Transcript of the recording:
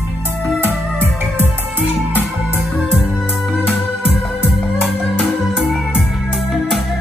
(no speech)